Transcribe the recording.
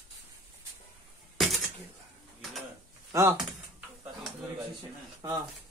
हाँ। हाँ।